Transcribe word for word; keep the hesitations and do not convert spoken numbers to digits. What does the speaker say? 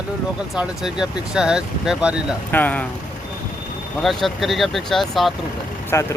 आलू local साढ़े छः की अपेक्षा है व्यापारीला. हां हां मगर शेतकरी की अपेक्षा है सात रुपये. सात.